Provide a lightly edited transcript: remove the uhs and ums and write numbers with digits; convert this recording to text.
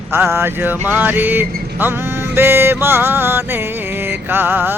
આજ મારી અંબે માને.